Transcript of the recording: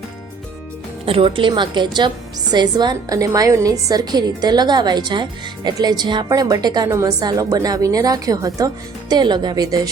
રોટલીમાં ketchup, Schezwan અને mayonnaise સરખી રીતે લગાવાઈ જાય એટલે જે આપણે બટેકાનો મસાલો બનાવીને રાખ્યો હતો તે લગાવી દઈશું.